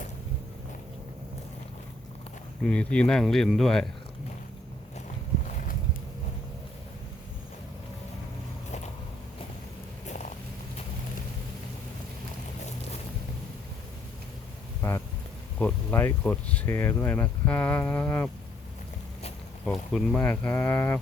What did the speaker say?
มีที่นั่งเล่นด้วย ฝากกดไลค์กดแชร์ด้วยนะครับ ขอบคุณมากครับ